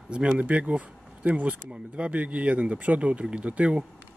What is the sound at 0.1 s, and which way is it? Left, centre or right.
Speech, centre.